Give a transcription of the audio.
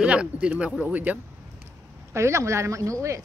Lang. Hindi naman ako nauwi dyan. Kayo lang, wala namang inuuwi.